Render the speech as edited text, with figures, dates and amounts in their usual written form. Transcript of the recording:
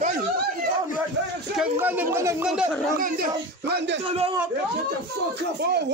Hayi. Nqande, nqande, nqande, nqande, nqande. Get the fuck up. Oh.